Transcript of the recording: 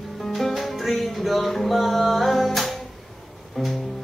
เตรียมดอกไม้